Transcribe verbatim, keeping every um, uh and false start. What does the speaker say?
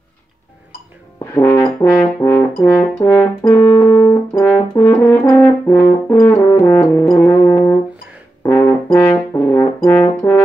(no speech)